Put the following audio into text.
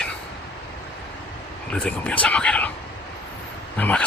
Huwag natin kumpiyansa mga kaidol. Na.